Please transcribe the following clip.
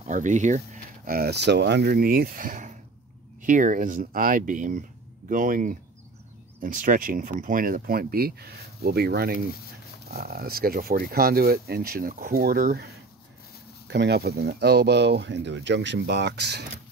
RV here. So underneath here is an ibeam going and stretching from point A to point B. We'll be running Schedule 40 conduit, inch and a quarter, coming up with an elbow into a junction box.